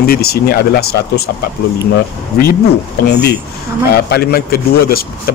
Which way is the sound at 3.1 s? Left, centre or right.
Left.